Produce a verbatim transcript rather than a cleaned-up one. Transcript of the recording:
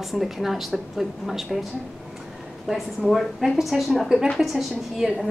And that can actually look much better. Less is more. Repetition, I've got repetition here and